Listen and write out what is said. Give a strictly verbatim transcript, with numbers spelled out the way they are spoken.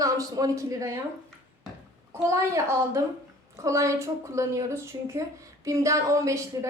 Almıştım on iki liraya. Kolonya aldım. Kolonya çok kullanıyoruz çünkü. Bim'den on beş lira.